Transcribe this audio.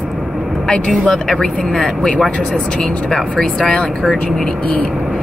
I do love everything that Weight Watchers has changed about Freestyle, encouraging you to eat.